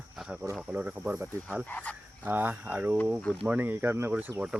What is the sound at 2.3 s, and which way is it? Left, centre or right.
Speech, right.